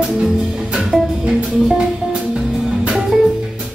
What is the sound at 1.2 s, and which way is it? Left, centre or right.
Music, centre.